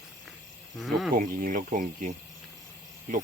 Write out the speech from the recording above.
ลูกทุ่งจริงๆลูกทุ่งจริงๆลูก